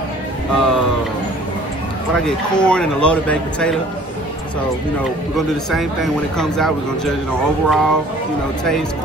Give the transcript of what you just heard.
What I get, corn and a loaded baked potato. So, you know, we're gonna do the same thing when it comes out. We're gonna judge it on overall, you know, taste,